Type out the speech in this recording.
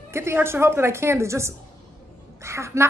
Get the extra help that I can to just not